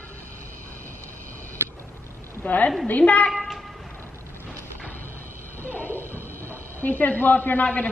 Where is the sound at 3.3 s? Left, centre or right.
Centre.